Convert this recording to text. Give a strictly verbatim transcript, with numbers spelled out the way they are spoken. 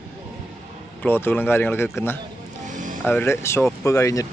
ക്ലോത്തുകളും കാര്യങ്ങളൊക്കെ വിൽക്കുന്ന അവരുടെ ഷോപ്പ് കഴിഞ്ഞിട്ട്.